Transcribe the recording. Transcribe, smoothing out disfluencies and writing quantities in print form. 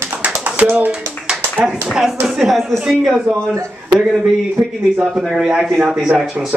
So, as the scene goes on, they're going to be picking these up and they're going to be acting out these actions.